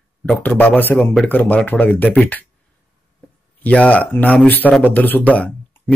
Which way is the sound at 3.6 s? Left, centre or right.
Left.